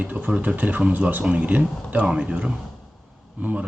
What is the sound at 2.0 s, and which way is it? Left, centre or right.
Speech, right.